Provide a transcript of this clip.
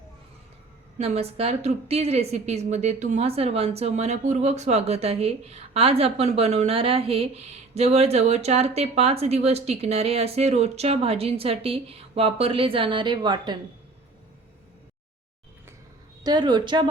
नमस्कार, तृप्तीज रेसिपीजमध्ये तुम्हा सर्वांचं मनपूर्वक स्वागत आहे. आज आपण बनवणार आहे जवळजवळ 4 ते 5 दिवस टिकणारे असे रोजच्या भाजींसाठी वापरले जाणारे वाटण. तर रोजच्या